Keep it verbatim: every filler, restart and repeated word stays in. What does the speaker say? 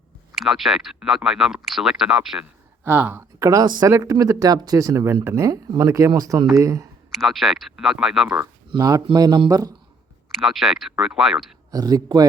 Not checked. Not my number. Select an option. ఆ, ఇక్కడ select మీద tap చేసిన వెంటనే మనకేమొస్తుంది? Not checked. Not my number. Not my number. Not checked. Required. Required.